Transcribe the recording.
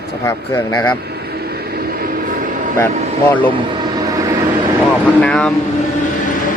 สภาพเครื่องนะครับ แบตหม้อลม หม้อพักน้ำ